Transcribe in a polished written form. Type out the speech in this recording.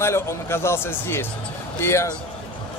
Он оказался здесь. И